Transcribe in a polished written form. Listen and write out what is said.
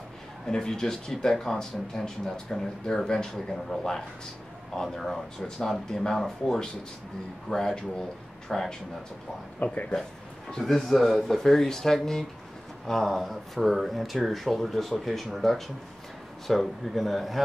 And if you just keep that constant tension, they're eventually gonna relax on their own. So it's not the amount of force, it's the gradual traction that's applied. Okay. So this is the Ferri's technique for anterior shoulder dislocation reduction. So you're gonna have